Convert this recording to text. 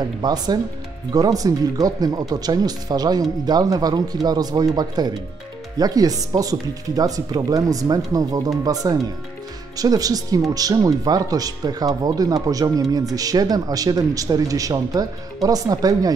Jak basen, w gorącym, wilgotnym otoczeniu stwarzają idealne warunki dla rozwoju bakterii. Jaki jest sposób likwidacji problemu z mętną wodą w basenie? Przede wszystkim utrzymuj wartość pH wody na poziomie między 7 a 7,4 oraz napełniaj